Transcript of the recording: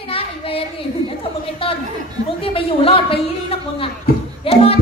นะไอเวรนี่เดี๋ยวเธอมึงไอ้ต้นมึงที่ไปอยู่รอดไปนี่นักมึงอ่ะเดี๋ยวรอด